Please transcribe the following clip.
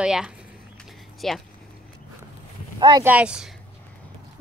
Yeah. So yeah. Alright, guys.